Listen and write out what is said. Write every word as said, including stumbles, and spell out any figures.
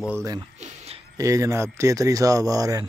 بولدے نیں۔ ایہہ جناب تیتری صاحب آ رہے نیں۔